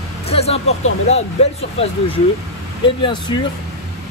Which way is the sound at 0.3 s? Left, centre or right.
Centre.